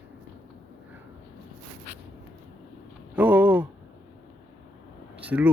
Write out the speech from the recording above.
Oo.